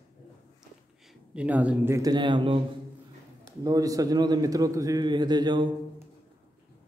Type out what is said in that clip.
जी नाज़रीन, देखते जाएं आप लोग। लो जी सज्जनों ते मित्रों, तुसीं भी वेखदे जाओ।